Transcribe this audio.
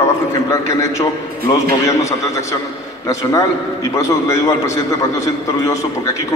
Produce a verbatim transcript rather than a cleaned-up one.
Trabajo ejemplar que han hecho los gobiernos a través de Acción Nacional, y por eso le digo al presidente del partido, siento orgulloso porque aquí